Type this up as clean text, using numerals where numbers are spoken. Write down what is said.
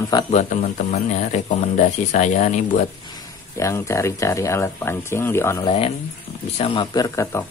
Manfaat buat teman-teman ya, rekomendasi saya nih buat yang cari-cari alat pancing di online, bisa mampir ke toko.